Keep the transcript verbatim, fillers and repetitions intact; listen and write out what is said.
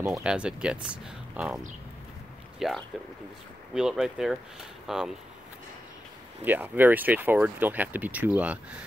As it gets. Um, yeah, we can just wheel it right there. Um, yeah, very straightforward. You don't have to be too uh,